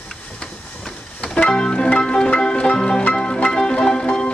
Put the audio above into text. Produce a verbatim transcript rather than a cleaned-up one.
(no speech)